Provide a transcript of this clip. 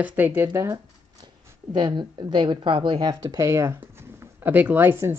If they did that, then they would probably have to pay a big license.